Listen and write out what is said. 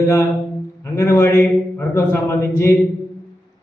అంగన్వాడీ వర్కర్లకు సంబంధించి.